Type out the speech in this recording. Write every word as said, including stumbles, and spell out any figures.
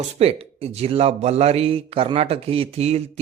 होसपेट, जिल्हा बल्लारी, कर्नाटक येथील.